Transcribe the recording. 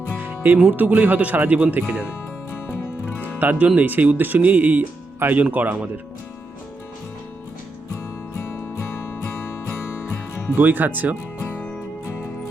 এই মুহূর্তগুলোই হয়তো সারা জীবন থেকে যাবে। তার জন্যই সেই উদ্দেশ্য নিয়েই এই আয়োজন করা আমাদের। দই খাচ্ছে।